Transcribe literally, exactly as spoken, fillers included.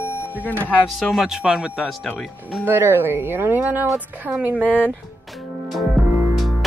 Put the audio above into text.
You're gonna have so much fun with us, Doey. Literally, you don't even know what's coming, man.